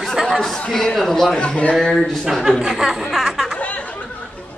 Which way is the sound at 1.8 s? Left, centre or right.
Centre.